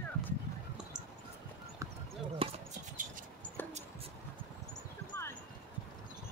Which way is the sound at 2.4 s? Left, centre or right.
Right.